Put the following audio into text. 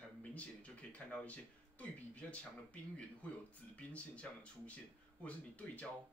很明显的就可以看到一些对比比较强的边缘会有紫边现象的出现，或者是你对焦。